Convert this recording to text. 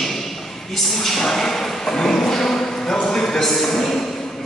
И свечами мы можем доплыв до стены.